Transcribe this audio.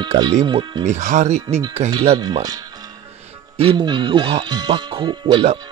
Kalimot mihari ning kahiladman. Imong luha bako wala.